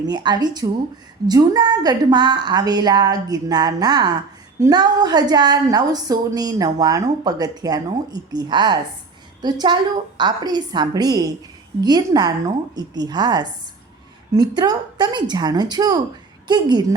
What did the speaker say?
લઈને આવી છું જૂનાગઢમાં આવેલા ગિરનારના 9999 પગથિયાનો ઇતિહાસ. તો ચાલો આપણે સાંભળીએ ગિરનારનો ઇતિહાસ. મિત્રો, તમે જાણો છો કે ગિરનાર